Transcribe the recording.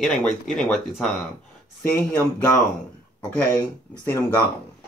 It ain't worth your time. Send him gone, okay? Send him gone.